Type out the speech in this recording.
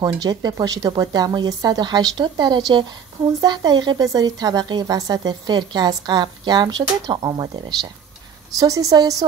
کنجد بپاشید و با دمای 180 درجه 15 دقیقه بذارید طبقه وسط فر که از قبل گرم شده تا آماده بشه. سوسیسای.